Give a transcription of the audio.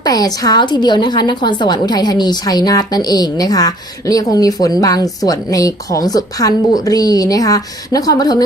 แต่เช้าทีเดียวนะคะ นครสวรรค์อุทัยธานีชัยนาทนั่นเองนะคะและยังคงมีฝนบางส่วนในของสุพรรณบุรีนะคะ นครปฐม